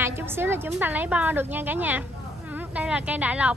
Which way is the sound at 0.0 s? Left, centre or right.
Centre.